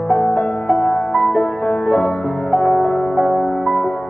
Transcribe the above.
(no speech)